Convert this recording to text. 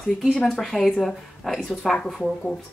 Je kiezen bent vergeten, iets wat vaker voorkomt.